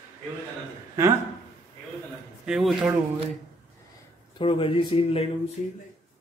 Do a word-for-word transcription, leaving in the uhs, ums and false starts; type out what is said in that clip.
હા, એવું થોડું હોય. થોડુંક હજી સીન લઈ લઉં, સીન લઈ.